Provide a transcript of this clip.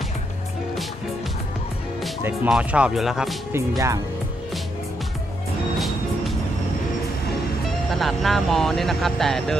เด็กมอชอบอยู่แล้วครับปิ้งย่าง ตลาดหน้ามอเนี่ยนะครับแต่เดิ